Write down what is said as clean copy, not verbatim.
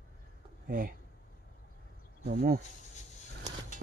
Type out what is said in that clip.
예, 너무.